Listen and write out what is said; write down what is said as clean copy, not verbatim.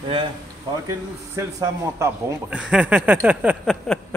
É, fala que ele, se ele sabe montar bomba.